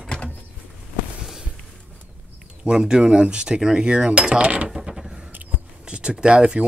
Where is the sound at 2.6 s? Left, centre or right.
Centre.